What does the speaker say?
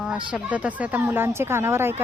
शब्द तसे आता मुलांचे कानावर ऐकायला.